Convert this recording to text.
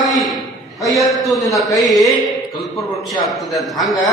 ಕೈ ಎತ್ತು ನಿನ್ನ ಕೈ ಕಲ್ಪವೃಕ್ಷ ಆಗ್ತದೆ ಅಂತ. ಹಂಗ.